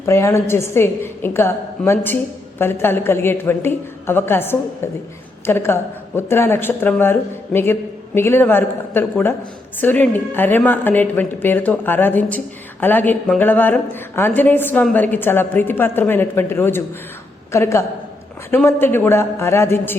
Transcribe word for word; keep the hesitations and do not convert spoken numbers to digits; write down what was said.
ప్రయాణం చేస్తే ఇంకా మంచి ఫలితాలు కలిగేటువంటి అవకాశం ఉన్నది. కనుక ఉత్తరా నక్షత్రం వారు మిగి మిగిలిన వారు అందరూ కూడా సూర్యుడిని అర్యమ అనేటువంటి పేరుతో ఆరాధించి, అలాగే మంగళవారం ఆంజనేయ స్వామి వారికి చాలా ప్రీతిపాత్రమైనటువంటి రోజు కనుక హనుమంతుడిని కూడా ఆరాధించి.